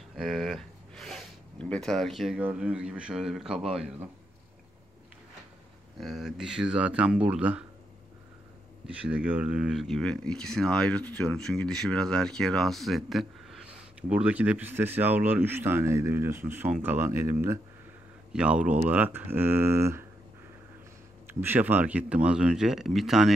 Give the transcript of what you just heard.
Beta erkeği gördüğünüz gibi şöyle bir kaba ayırdım. Dişi zaten burada. Dişi de gördüğünüz gibi. İkisini ayrı tutuyorum. Çünkü dişi biraz erkeğe rahatsız etti. Buradaki lepistes yavruları 3 taneydi biliyorsunuz. Son kalan elimde yavru olarak. Bir şey fark ettim az önce. Bir tane